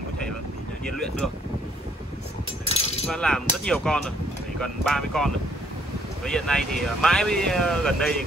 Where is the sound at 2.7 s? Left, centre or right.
Centre.